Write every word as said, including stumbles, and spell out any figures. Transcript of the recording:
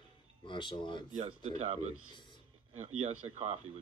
Martial arts Yes, the tablets. Techniques. Uh, yes, a coffee would.